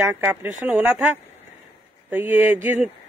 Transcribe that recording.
आँख का ऑपरेशन होना था, तो ये जिन।